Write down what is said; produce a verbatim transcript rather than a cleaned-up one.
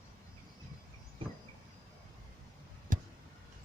(no speech)